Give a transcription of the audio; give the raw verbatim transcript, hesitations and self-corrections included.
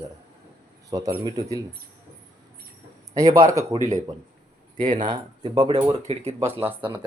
जरा स्वतःला मिटवतील ना. नाही, हे बारकं खोडील आहे, पण ते आहे ना, ते बबड्यावर खिडकीत बसला असताना.